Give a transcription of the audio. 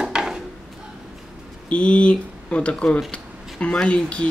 И вот такой вот маленький.